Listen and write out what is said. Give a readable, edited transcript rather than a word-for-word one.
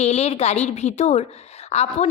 রেলের গাড়ির ভিতর আপন।